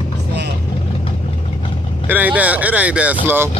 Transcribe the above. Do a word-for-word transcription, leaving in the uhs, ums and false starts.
Slow. It ain't that. It ain't that slow.